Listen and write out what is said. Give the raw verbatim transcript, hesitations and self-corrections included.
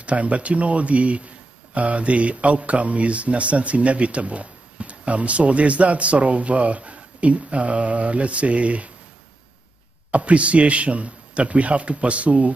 Time, but you know, the, uh, the outcome is in a sense inevitable. Um, so there's that sort of, uh, in, uh, let's say, appreciation that we have to pursue.